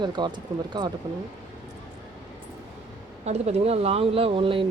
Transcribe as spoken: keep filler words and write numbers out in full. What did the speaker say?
இருக்க வாட்ஸ்அப் நம்பருக்கு ஆர்டர் பண்ணுங்கள். அடுத்து பார்த்திங்கன்னா லாங்கில் ஒன்லைன்.